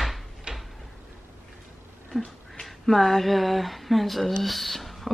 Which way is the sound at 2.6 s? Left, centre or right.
Centre.